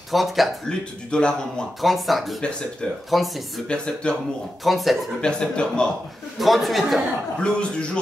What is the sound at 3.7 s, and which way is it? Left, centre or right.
Speech, centre.